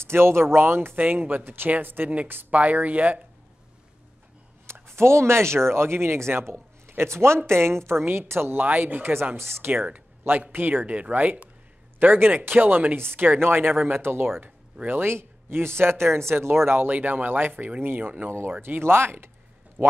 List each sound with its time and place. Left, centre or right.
0.0 s speech: right
0.9 s speech: right
2.6 s speech: right
4.8 s speech: right
8.6 s speech: right
9.4 s speech: right
14.0 s speech: right
16.9 s speech: right
17.5 s speech: right
17.8 s speech: right
18.6 s speech: right
19.8 s speech: right